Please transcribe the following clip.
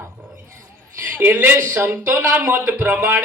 હોય. એટલે સંતોના મત પ્રમાણે.